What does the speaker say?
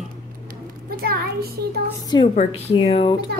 Super cute.